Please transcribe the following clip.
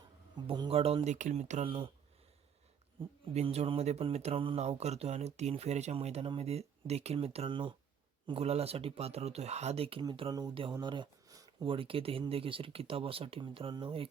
भुंगाडॉन देखील मित्रांनो बिनजोडमध्ये पण मित्रांनो नाव करतोय आणि तीन फेऱ्याच्या मैदानामध्ये देखील मित्रांनो गुलालासाठी पात्र होतोय. हा देखील मित्रांनो उद्या होणाऱ्या वडके ते हिंदकेसरी किताबासाठी मित्रांनो एक.